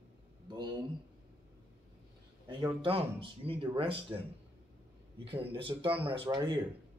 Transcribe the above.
Boom. And your thumbs, you need to rest them. There's a thumb rest right here.